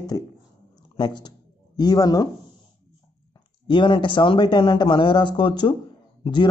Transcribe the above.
3. Next E1 అంటే 7/10 అంటే మనమే రాసుకోవచ్చు. 0.